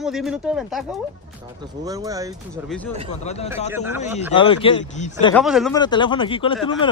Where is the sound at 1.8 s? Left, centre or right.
Centre.